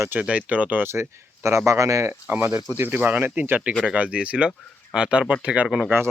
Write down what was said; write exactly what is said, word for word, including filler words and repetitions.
হচ্ছে দায়িত্বরত আছে, তারা বাগানে আমাদের প্রতিটি বাগানে তিন চারটি করে গাছ দিয়েছিল। আর তারপর থেকে আর কোনো গাছ।